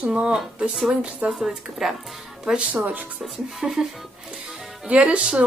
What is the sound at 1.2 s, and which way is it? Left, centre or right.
Speech, right.